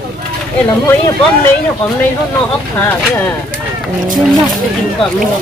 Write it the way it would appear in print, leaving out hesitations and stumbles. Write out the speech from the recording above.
Ê là mỗi có mấy nó ốc thả thế à.